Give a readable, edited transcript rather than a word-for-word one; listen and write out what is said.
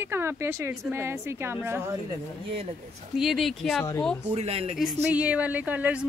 कहाँ पे शेड्स में ऐसे कैमरा ये लगे, ये देखिए आपको पूरी लाइन लगी इसमें ये वाले कलर्स।